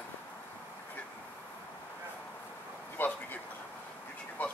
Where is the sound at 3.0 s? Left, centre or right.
Left.